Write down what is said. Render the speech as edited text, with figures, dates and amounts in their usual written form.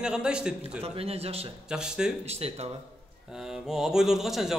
Кандай иштейт бул жерде? Отопление жакшы. Жакшы иштейби? Иштейт, ооба. Могу обойлорду качан?